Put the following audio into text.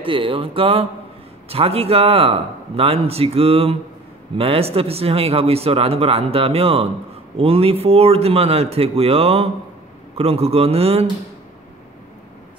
예요. 그러니까 자기가 난 지금 masterpiece를 향해 가고 있어 라는 걸 안다면 only forward만 할 테고요. 그럼 그거는.